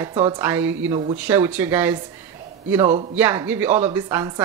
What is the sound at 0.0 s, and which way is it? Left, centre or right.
Speech, centre.